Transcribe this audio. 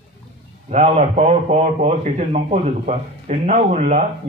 ལ་དྭགས་ལ་དཔའ་བོ་དཔའ་བོ་དཔའ་བོ་ཟེར་ཅན་མང་པོ་ཟེར་འདུག་པ། དེ་ན་ཀུན་ལ།